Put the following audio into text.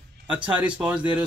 अच्छा रिस्पॉन्स दे रहे हो।